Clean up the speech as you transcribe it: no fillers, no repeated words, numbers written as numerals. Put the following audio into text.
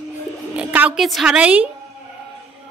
কাউকে ছাড়াই।